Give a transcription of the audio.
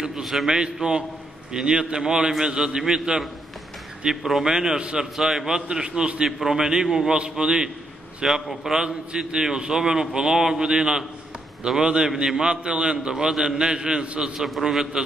Като семейство и ние те молиме за Димитър. Ти променяш сърца и вътрешности, промени го, Господи, сега по празниците и особено по Нова година, да бъде внимателен, да бъде нежен със съпругата.